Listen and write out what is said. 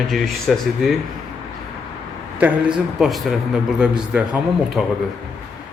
Giriş hissəsidir. Dəhlizin baş tərəfində burada bizdə hamam otağıdır.